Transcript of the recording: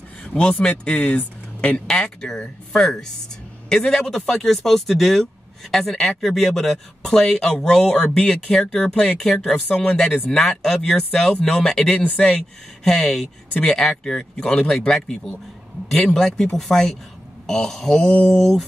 Will Smith is an actor first. Isn't that what the fuck you're supposed to do? As an actor, be able to play a role or be a character, play a character of someone that is not of yourself. No matter, it didn't say, hey, to be an actor, you can only play black people. Didn't black people fight a whole